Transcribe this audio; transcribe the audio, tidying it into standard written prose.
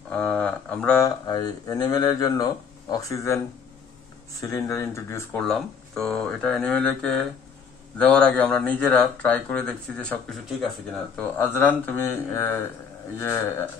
আমরা এই অ্যানিমেলের জন্য oxygen cylinder introduce করলাম। তো এটা অ্যানিমেলকে দেওয়ার আগে আমরা নিজেরা ট্রাই করে দেখছি যে সবকিছু ঠিক আছে কিনা। তো আজরান, তুমি ইয়ে।